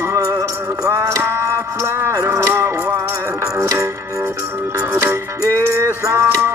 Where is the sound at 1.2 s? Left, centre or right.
Right.